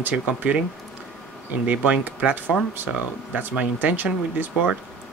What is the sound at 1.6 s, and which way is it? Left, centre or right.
Speech, right.